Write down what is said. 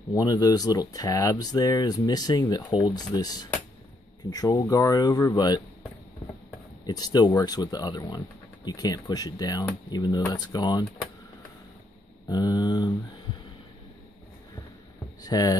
One of those little tabs there is missing that holds this control guard over, but it still works with the other one. You can't push it down, even though that's gone. This